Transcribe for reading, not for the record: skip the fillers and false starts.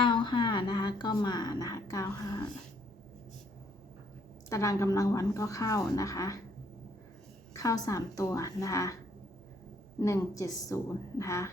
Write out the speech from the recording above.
95 นะคะ ก็มานะคะ 95 ตารางกำลังวันก็เข้านะคะ เข้า 3 ตัวนะคะ 170 นะคะ